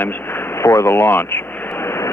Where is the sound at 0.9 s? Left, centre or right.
Left.